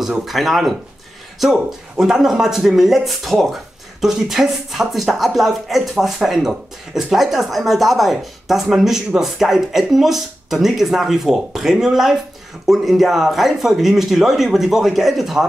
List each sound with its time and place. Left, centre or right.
0.2 s speech: centre